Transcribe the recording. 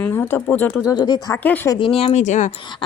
হয়তো পুজো টুজো যদি থাকে সেদিনই আমি।